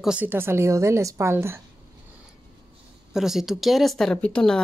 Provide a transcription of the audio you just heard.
Cosita salido de la espalda. Pero si tú quieres, te repito, nada.